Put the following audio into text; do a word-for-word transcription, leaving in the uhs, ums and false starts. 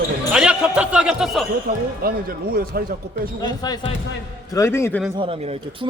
아니야, 겹쳤어, 겹쳤어. 그렇다고 나는 이제 low에 자리 잡고 빼주고 사이드, 사이드, 사이드. driving이 되는 사람이나 이렇게 two.